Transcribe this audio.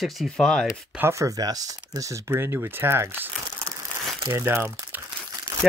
65 puffer vest. This is brand new with tags. And yeah,